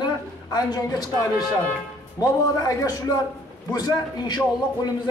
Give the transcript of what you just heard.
Andijonga chiqarib berishadi. Mabodo agar shular bo'lsa, inshaalloh qo'limizda.